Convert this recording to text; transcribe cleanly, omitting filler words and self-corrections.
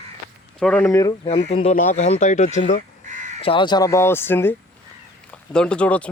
చూడండి మీరు ఎంత ఉందో, నాకు ఎంత హైట్ వచ్చిందో. చాలా చాలా బాగా వస్తుంది. దంటు చూడొచ్చు.